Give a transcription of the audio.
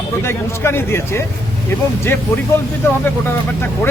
সাম্প্রদায়িক উস্কানি দিয়েছে এবং যে পরিকল্পিতভাবে গোটা ব্যাপারটা করে।